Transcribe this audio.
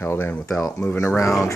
Held in without moving around.